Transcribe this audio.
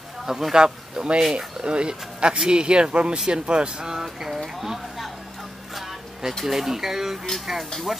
ขอบคุณครับ May ask here permission first. Okay. Pretty lady. Okay, you can. You want